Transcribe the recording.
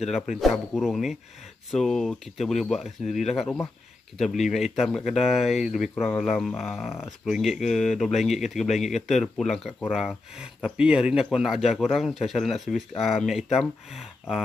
Dalam perintah berkurung ni. So kita boleh buat sendirilah kat rumah. Kita beli minyak hitam kat kedai lebih kurang dalam RM10 ke RM12 ke RM13 ke, terpulang kat korang. Tapi hari ni aku nak ajar korang cara-cara nak servis minyak hitam.